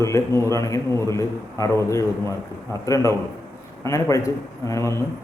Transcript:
100 ആണെങ്കിൽ 100-ൽ 60-70 മാർക്ക് അത്രേ ഉണ്ടാവുള്ളൂ. അങ്ങനെ പഠിച്ച് അങ്ങനെ വന്ന്.